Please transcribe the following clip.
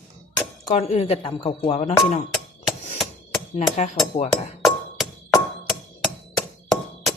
ก่อนอื่นก็ตำข้าวคั่วก่อนเนาะพี่น้อง นะคะข้าวคั่วค่ะ